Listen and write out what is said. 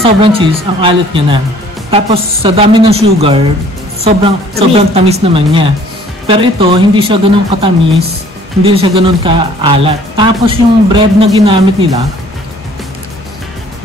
Sobrang cheese, ang alat niya na. Tapos sa dami ng sugar, sobrang sobrang tamis naman niya. Pero ito, hindi siya ganun katamis, hindi siya ganun kaalat. Tapos yung bread na ginamit nila,